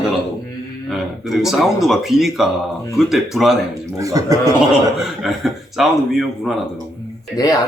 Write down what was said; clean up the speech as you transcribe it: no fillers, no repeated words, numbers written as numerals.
하더라도. 예, 근데 그 사운드가 비니까 그때 불안해요, 이제 뭔가. 예, 사운드 비면 불안하더라고요. 내.